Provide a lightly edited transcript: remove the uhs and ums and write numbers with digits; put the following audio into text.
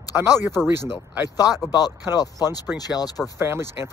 I'm out here for a reason though. I thought about kind of a fun spring challenge for families and for